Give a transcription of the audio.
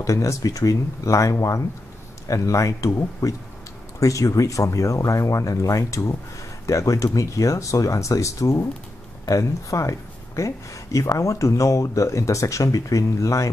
Hypotenuse between line 1 and line 2, which you read from here, line 1 and line 2, they are going to meet here, so the answer is 2 and 5. Okay, if I want to know the intersection between line